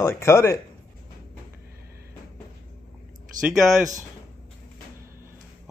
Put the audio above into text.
Well, it cut it. See, guys?